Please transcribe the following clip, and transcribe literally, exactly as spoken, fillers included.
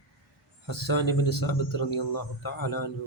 ഹസ്സാൻ ഇബ്നു സാബിത്ത് റളിയല്ലാഹു തആല അൻഹു.